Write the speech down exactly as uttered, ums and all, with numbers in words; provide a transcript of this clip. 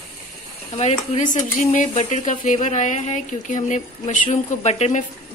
हमारे पूरे सब्जी में बटर का फ्लेवर आया है क्योंकि हमने मशरूम को बटर में।